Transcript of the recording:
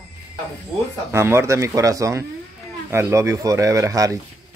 Amor de mi corazón. I love you forever, Harry.